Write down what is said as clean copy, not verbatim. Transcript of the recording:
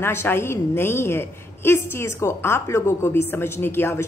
तानाशाही नहीं है। इस चीज को आप लोगों को भी समझने की आवश्यकता।